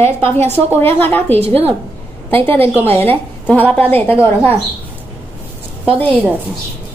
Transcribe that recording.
Pra vir socorrer as lagartixas, viu, Dante? Tá entendendo como é, né? Então vai lá pra dentro agora, vá. Pode ir, Dante.